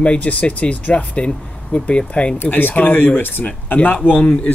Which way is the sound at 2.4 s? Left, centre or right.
Left.